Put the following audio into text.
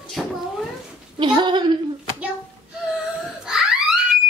Nope. Nope.